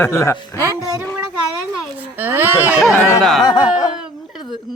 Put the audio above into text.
രണ്ടുപേരും കൂടെ കരണ്ടായിരുന്നു. മിണ്ടരുത്.